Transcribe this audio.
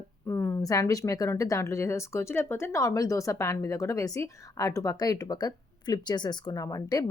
Sandwich maker ఉంటే దాంట్లో చేసేసుకోవచ్చు. లేకపోతే నార్మల్ దోస ప్యాన్ మీద కూడా వేసి అటుపక్క, ఇటుపక్క ఫ్లిప్ చేసేసుకున్నామంటే.